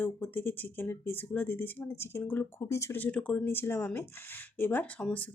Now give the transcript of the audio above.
উপর থেকে চিকেনের পিসগুলো দিয়ে দিয়েছি, মানে চিকেনগুলো খুবই ছোটো ছোটো করে নিয়েছিলাম আমি। এবার সমস্ত।